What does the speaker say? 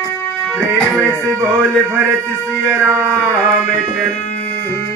प्रेम से बोल भरत सिया रामचंद्र।